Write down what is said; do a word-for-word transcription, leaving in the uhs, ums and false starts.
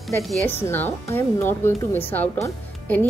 That yes, now I am not going to miss out on any.